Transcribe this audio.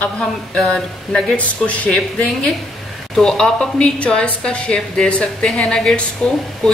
अब हम नगेट्स को शेप देंगे, तो आप अपनी चॉइस का शेप दे सकते हैं नगेट्स को।